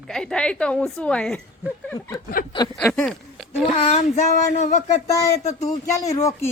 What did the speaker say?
કઈ થાય તો હું શું અહીંયા? તું આમ જવાનો વખત થાય તો તું ક્યાં રોકી?